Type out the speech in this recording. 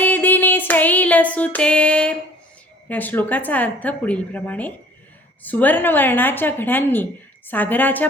दिनी शैलसुते. या श्लोकाचा अर्थ पुढीलप्रमाणे: सुवर्णवर्णाच्या घड्यांनी सागराच्या.